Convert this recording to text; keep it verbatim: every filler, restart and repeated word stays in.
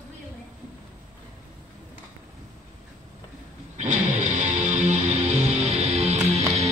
Really?